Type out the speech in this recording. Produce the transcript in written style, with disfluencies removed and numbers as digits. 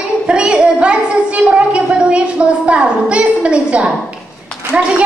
27 років педагогічного стажу, Тисмениця. Значить, я